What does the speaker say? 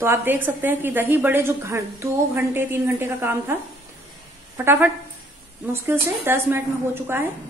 तो आप देख सकते हैं कि दही बड़े जो 2 घंटे 3 घंटे का काम था, फटाफट मुश्किल से 10 मिनट में हो चुका है।